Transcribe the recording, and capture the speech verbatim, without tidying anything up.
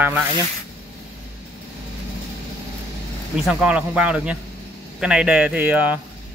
Làm lại nhá. Bình xăng con là không bao được nhá. Cái này đề thì uh,